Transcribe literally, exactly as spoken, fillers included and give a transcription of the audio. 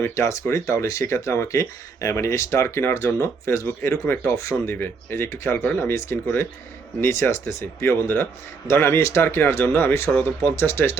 আমি টাচ করি, তাহলে সেক্ষেত্রে আমাকে মানে স্টার কেনার জন্য ফেসবুক এরকম একটা অপশন দিবে। এই যে একটু খেয়াল করেন, আমি স্ক্রিন করে নিচে আসতেছি। প্রিয় বন্ধুরা, ধরেন আমি স্টার কেনার জন্য আমি সর্বপ্রথম পঞ্চাশটা স্টার।